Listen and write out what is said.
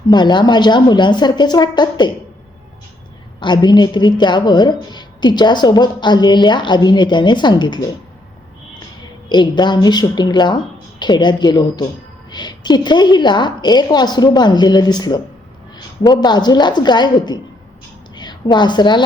मला माझ्या मुलांसारखेच वाटतात ते. अभिनेत्री त्यावर तिच्यासोबत आलेल्या अभिनेत्याने सांगितले. एकदा आम्ही शूटिंगला खेड्यात गेलो होतो. तिथे हिला एक वासरू बांधलेलं दिसलं व बाजूलाच गाय होती. वासराला.